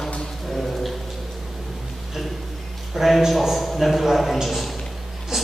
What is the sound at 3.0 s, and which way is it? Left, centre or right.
A man's voice, centre.